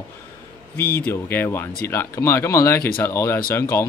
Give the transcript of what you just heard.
Video 嘅環節啦。咁啊，今日咧其實我就想講。